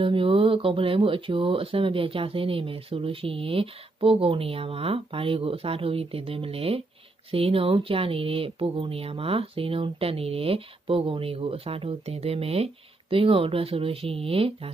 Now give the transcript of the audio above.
လိုမျိုးကုန်ဖလှယ်မှုအချိုးအဆက်မပြတ်ကျဆင်းနေမယ်ဆိုလို့ရှိရင်ပို့ကုန်နေရာမှာဘာတွေကိုအစားထိုးပြီးတင်သွင်းမလဲ။ဈေးနှုန်းကျနေတဲ့ပို့ကုန်နေရာမှာဈေးနှုန်းတက်နေတဲ့ပို့ကုန်တွေကိုအစားထိုးတင်သွင်းမယ်။သွင်းကုန်အတွက်ဆိုလို့ရှိရင်ဒါ